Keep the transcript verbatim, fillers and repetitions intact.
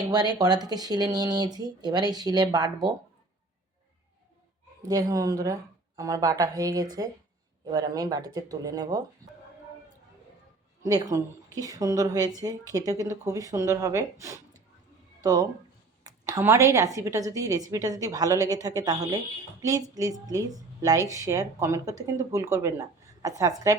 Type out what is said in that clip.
একবারে কড়া থেকে শিলে নিয়ে নিয়েছি, এবার এই শিলে বাটবো। দেখুন বন্ধুরা, আমার বাটা হয়ে গেছে। এবার আমি বাটিতে তুলে নেব। দেখুন কি সুন্দর হয়েছে, খেতেও কিন্তু খুবই সুন্দর হবে। তো আমার এই রেসিপিটা যদি রেসিপিটা যদি ভালো লেগে থাকে তাহলে please please please like, share, comment করতে কিন্তু ভুল করবেন না, আর সাবস্ক্রাইব।